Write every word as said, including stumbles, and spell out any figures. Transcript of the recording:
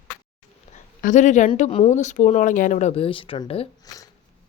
അതൊരു രണ്ട് മൂന്ന് സ്പൂണോളം ഞാനിവിടെ ഉപയോഗിച്ചിട്ടുണ്ട്.